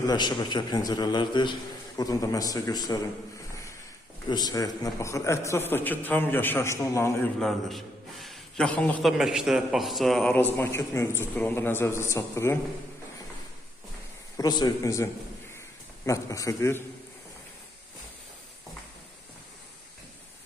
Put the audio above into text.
Şəbəkə pəncərələrdir. Buradan da mən sizə göstərim. Öz həyətinə baxır. Ətrafdakı tam yaşayışlı olan evlərdir. Yaxınlıqda məktəb, bağça, Araz market mövcuddur. Onu da nəzərinizə çatdırım. Burası evimizin mətbəxidir.